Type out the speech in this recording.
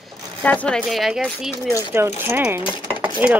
That's what I did. I guess these wheels don't turn. They don't.